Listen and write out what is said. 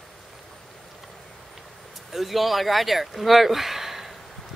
It was going like right there. Right.